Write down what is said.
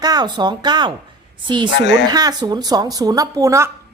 929 40 50 20 เนาะปู่เนาะ